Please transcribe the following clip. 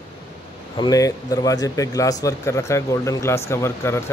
हमने दरवाजे पे ग्लास वर्क कर रखा है, गोल्डन ग्लास का वर्क कर रखा है।